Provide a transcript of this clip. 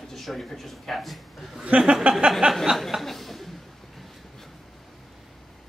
Just show you pictures of cats.